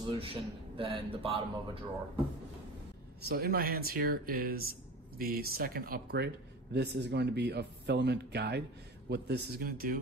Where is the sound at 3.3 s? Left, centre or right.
Right.